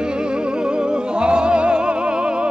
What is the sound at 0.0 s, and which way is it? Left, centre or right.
Music, right.